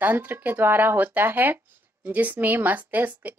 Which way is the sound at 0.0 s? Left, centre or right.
Right.